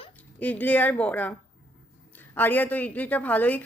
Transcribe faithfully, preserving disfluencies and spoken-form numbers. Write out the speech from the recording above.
ইডলি আর বড়া। আরিয়া তো ইডলিটা ভালোই।